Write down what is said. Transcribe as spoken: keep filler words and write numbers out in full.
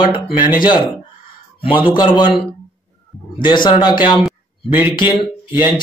गट मॅनेजर मधुकर बन, देसरडा कॅम्प, बिडकीन यांच्या.